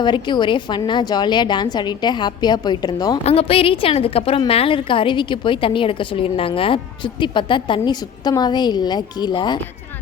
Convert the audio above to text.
வரைக்கும் ஒரே ஃபன்னாக ஜாலியாக டான்ஸ் ஆடிட்டு ஹாப்பியாக போயிட்டு இருந்தோம். அங்கே போய் ரீச் ஆனதுக்கப்புறம் மேலே இருக்க அருவிக்கு போய் தண்ணி எடுக்க சொல்லியிருந்தாங்க. சுற்றி பார்த்தா தண்ணி சுத்தமாகவே இல்லை கீழே.